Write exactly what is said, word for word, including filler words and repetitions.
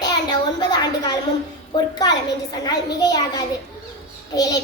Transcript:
ஆண்ட ஒன்பது ஆண்டு காலமும் பொற்காலம் என்று சொன்னால் மிகையாகாது. ஏழை.